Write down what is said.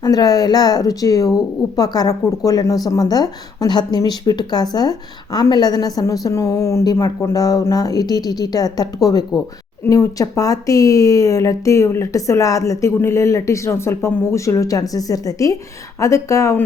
ಅಂದ್ರೆ ಎಲ್ಲ ರುಚಿ ಉಪ್ಪು ಖಾರ ಕೂಡ್ಕೊಲ್ ಅನ್ನೋ ಸಂಬಂಧ ಒಂದು 10 ನಿಮಿಷ ಬಿಟ್ಟು ಕಾಸ ಆಮೇಲೆ ಅದನ್ನು ಸಣ್ಣ ಸಣ್ಣ ಉಂಡೆ ಮಾಡ್ಕೊಂಡು ಅವನ್ನ ಇಟೀಟ್ ಇಟೀಟ ತಟ್ಕೋಬೇಕು. ನೀವು ಚಪಾತಿ ಲಟ್ಟಿಸಲ್ಲ, ಅದು ಲತ್ತಿ ಗುಣಿಲೆ ಲಟ್ಟಿಸ್ರೆ ಒಂದು ಸ್ವಲ್ಪ ಮೂಗು ಸೀಳೋ ಚಾನ್ಸಸ್ ಇರ್ತೈತಿ. ಅದಕ್ಕೆ ಅವನ್ನ.